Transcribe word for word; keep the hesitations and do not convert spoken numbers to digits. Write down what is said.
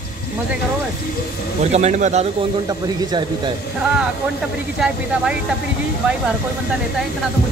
मजे करो बस। और कमेंट में बता दो कौन कौन टपरी की चाय पीता है। हाँ, कौन टपरी की चाय पीता है भाई? टपरी की भाई हर कोई बंदा लेता है, इतना तो।